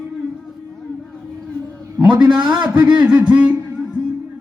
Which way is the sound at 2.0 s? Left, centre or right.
Centre.